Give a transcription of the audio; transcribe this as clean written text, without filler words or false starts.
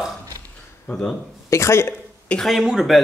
Wat dan? Ik ga je moeder bellen.